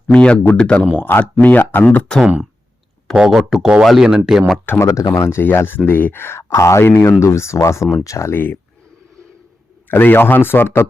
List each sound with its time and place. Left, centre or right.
0.1 s speech: centre
0.9 s speech: left
2.2 s speech: centre
4.6 s speech: left
4.9 s speech: left
5.3 s speech: left
9.9 s speech: left